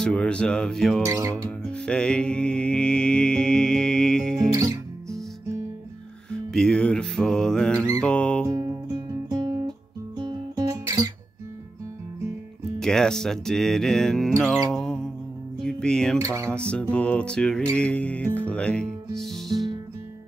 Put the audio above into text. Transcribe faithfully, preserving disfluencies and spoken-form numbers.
Tours of your face, beautiful and bold. Guess I didn't know you'd be impossible to replace.